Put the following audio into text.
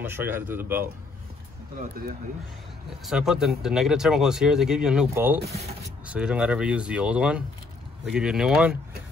I'm going to show you how to do the belt. So I put the negative terminal goes here. They give you a new bolt, so you don't got to ever use the old one. They give you a new one.